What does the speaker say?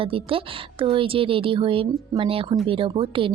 দিতে। তো এই যে রেডি হয়ে মানে এখন বেরোবো ট্রেন।